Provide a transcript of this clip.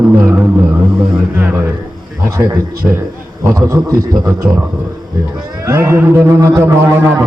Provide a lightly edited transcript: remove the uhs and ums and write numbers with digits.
উন্নয়ন উন্নয়ন উন্নয়নের ঝড়ে ভাসিয়ে দিচ্ছে, অথচ তিস্তাতে চর করে এই অবস্থা। জননেতা মাওলানা।